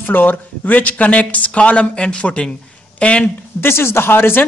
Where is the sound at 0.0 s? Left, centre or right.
Left.